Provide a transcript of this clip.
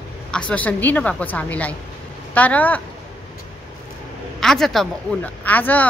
आश्वासन दिनुभएको छ हामीलाई। तर आज त आज।